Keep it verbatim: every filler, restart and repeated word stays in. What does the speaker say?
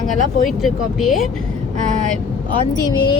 நாங்கெல்லாம் போயிட்டுருக்கோம் அப்படியே ஆன் the way.